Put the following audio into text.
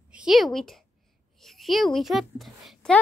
Here we.